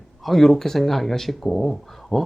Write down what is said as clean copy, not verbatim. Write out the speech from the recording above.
이렇게 생각하기가 쉽고,